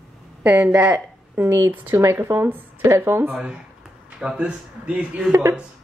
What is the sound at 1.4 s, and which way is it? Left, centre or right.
A woman's voice, right.